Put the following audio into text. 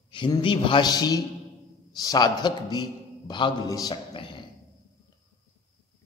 हिंदी भाषी साधक भी भाग ले सकते हैं।